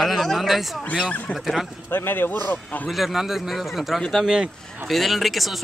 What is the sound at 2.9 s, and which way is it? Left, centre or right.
Speech, centre.